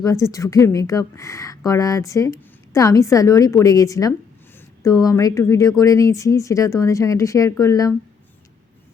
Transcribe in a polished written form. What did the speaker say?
পাচ্ছ চোখের মেকআপ করা আছে। তো আমি সালোয়ারই পরে গেছিলাম, তো আমরা একটু ভিডিও করে নিয়েছি, সেটাও তোমাদের সঙ্গে একটু শেয়ার করলাম।